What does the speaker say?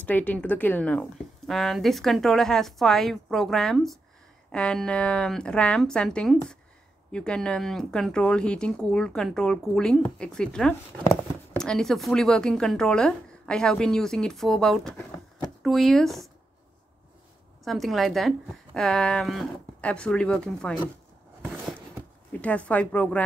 Straight into the kiln now. And this controller has 5 programs and ramps and things. You can control heating, cool, control cooling, etc. And it's a fully working controller. I have been using it for about 2 years, something like that. Absolutely working fine. It has 5 programs.